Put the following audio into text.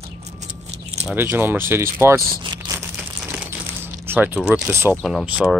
Original Mercedes parts. Try to rip this open, I'm sorry.